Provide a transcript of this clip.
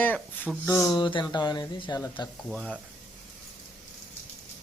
Food తినటం అనేది చాలా తక్కువ.